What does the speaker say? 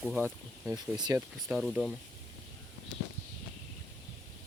Гадку, знайшли сітку стару дома.